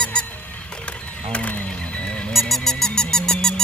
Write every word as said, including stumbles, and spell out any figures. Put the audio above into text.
อ่า